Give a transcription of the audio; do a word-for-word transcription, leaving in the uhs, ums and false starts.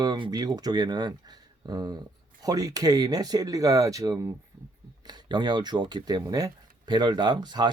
미국 쪽에는 어, 허리케인의 셀리가 지금 영향을 주었기 때문에 배럴당.